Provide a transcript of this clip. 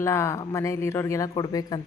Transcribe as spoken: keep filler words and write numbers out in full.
ಮನೇಲಿರೋರಿಗೆಲ್ಲ ಕೊಡಬೇಕಂತ.